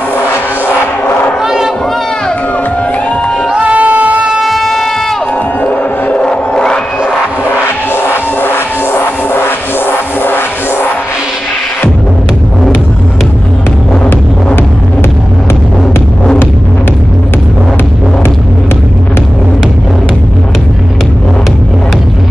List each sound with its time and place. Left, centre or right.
0.7 s music: left
1.4 s a sound: centre
3.4 s music: centre
4.4 s shofar: centre
5.6 s music: left
6.5 s music: centre
7.9 s music: left
9.8 s music: left